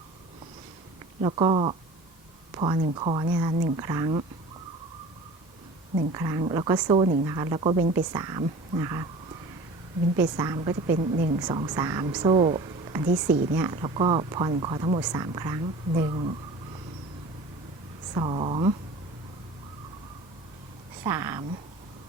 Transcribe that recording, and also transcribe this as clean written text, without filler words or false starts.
แล้วก็ พอ1คอเนี่ยนะ1ครั้ง1ครั้งแล้วก็โซ่1นะคะแล้วก็เว้นไป3นะคะ เว้นไป3ก็จะเป็น1 2 3โซ่อันที่4เนี่ยแล้วก็พอ1คอทั้งหมด3ครั้ง1 2 3